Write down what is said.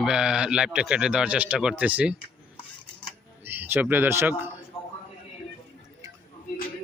লাইভটা কেটে দেওয়ার চেষ্টা করতেছি। সুপ্রিয় দর্শক।